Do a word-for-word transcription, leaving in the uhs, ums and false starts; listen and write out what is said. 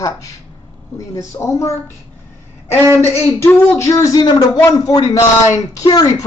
Patch, Linus Ullmark. And a dual jersey number to one forty-nine, Carey.